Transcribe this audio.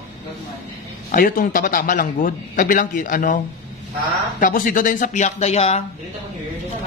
Ayo tong tama-tama lang good. Tagbilang ano. Ha? Tapos dito din sa piyak day ha.